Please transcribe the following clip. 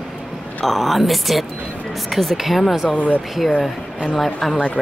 Oh, I missed it. It's because the camera's all the way up here and like I'm like